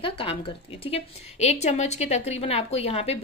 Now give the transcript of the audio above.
का काम करती है, ठीक है। 1 चम्मच के तकरीबन आपको यहाँ पे।